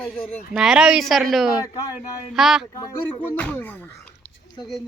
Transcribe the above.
नाही राव, विसरलो. काय नाही. हा. घरी कोण नको मामा सगळ्यांनी.